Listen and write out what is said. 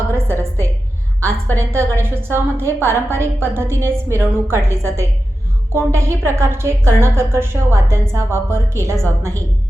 अग्रेसर असते. आजपर्यंत गणेशोत्सवामध्ये पारंपरिक पद्धतीनेच मिरवणूक काढली जाते. कोणत्याही प्रकारचे कर्णकर्कश वाद्यांचा वापर केला जात नाही.